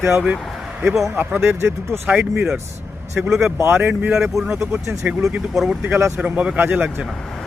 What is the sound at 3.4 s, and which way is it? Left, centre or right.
Speech, right.